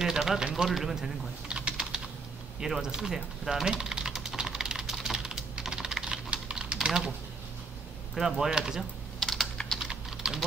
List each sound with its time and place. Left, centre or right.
0.0 s speech: centre
1.5 s typing: right
2.6 s speech: centre
3.4 s typing: centre
8.1 s speech: centre
9.2 s typing: centre
9.8 s typing: centre